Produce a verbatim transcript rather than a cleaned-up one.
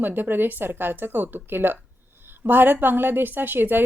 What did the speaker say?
मध्य प्रदेश सरकारचं कौतुक केलं. भारत बांगलादेशचा शेजारी.